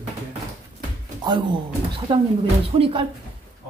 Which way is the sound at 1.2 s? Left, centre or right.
Centre.